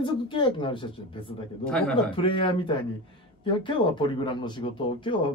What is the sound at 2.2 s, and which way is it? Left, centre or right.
Speech, centre.